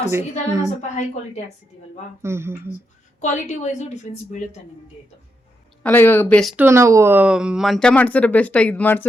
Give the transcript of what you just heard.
ಇದೆಲ್ಲ ನಾವು ಸ್ವಲ್ಪ ಹೈ ಕ್ವಾಲಿಟಿ ಹಾಕ್ಸಿದೀವಲ್ವಾ, ಹ್ಞೂ ಹ್ಞೂ ಹ್ಞೂ quality wise difference ಬೀಳುತ್ತೆ ನಿಮಗೆ ಇದು. ಅಲ್ಲ, ಇವಾಗ ಬೆಸ್ಟು ನಾವು ಮಂಚ ಮಾಡ್ಸಿದ್ರೆ ಬೆಸ್ಟಾ, ಇದು ಮಾಡ್ಸಿದ್ರೆ?